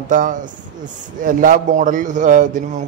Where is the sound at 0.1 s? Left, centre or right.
Right.